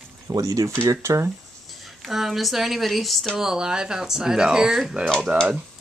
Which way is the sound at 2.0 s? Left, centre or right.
Centre.